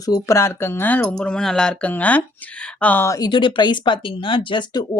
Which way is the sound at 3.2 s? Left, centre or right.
Left.